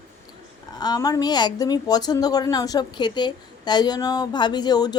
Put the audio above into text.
আমার মেয়ে একদমই পছন্দ করে না ওসব খেতে, তাই জন্য ভাবি যে ও।